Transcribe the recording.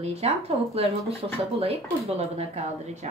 Tavuklarımı bu sosa bulayıp buzdolabına kaldıracağım.